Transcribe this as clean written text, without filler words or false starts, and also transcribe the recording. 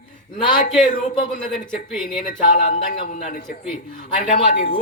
నాకే రూపం ఉన్నదని చెప్పి నేను చాలా అందంగా ఉన్నానని చెప్పి అంటే అది.